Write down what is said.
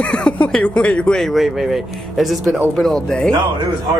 Wait. Has this been open all day? No, it was hard.